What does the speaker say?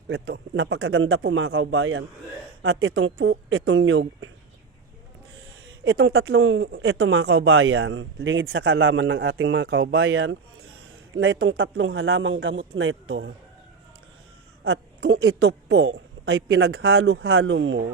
Ito, napakaganda po mga kaubayan. At itong nyug, itong tatlong, ito mga kaubayan, lingid sa kaalaman ng ating mga kaubayan, na itong tatlong halamang gamot na ito, at kung ito po ay pinaghalo-halo mo,